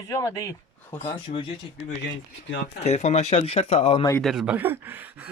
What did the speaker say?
Benziyor ama değil. Kanka şu böceği çek, bir böceğin tipine baksana. Telefon aşağı düşerse almaya gideriz bak.